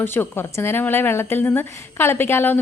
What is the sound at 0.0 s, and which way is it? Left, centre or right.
A woman's voice, left.